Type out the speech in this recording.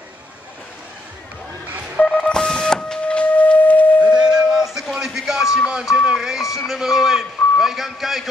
De derde en laatste kwalificatiemanche in race nummer 1. Wij gaan kijken.